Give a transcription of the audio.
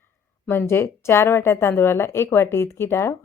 म्हणजे 4 वाट्या तांदूळाला 1 वाटी इतकी डाळ.